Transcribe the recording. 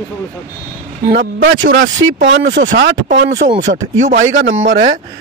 9084560559, यो भाई का नंबर है।